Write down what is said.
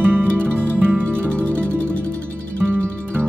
(no speech)